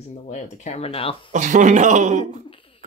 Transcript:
In the way of the camera now. Oh no!